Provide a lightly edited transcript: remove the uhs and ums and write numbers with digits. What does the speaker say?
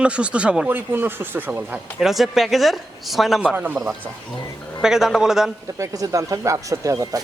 সুস্থ সবল, পরিপূর্ণ সুস্থ সবল ভাই। এটা হচ্ছে প্যাকেজের 6 নাম্বার। 6 নম্বর বাচ্চা। প্যাকেজ দামটা বলে দেন। এটা প্যাকেজের দাম থাকবে 68,000 টাকা।